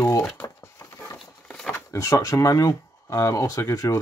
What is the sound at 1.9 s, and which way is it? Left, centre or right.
Speech, left.